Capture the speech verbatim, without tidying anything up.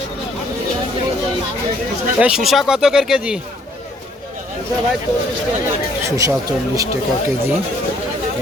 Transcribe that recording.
এই শুষা কত করে কেজি? শুষা চল্লিশ টাকা কেজি।